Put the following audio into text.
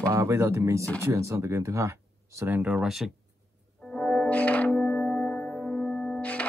Và bây giờ thì mình sẽ chuyển sang tựa game thứ hai, Slender Rising.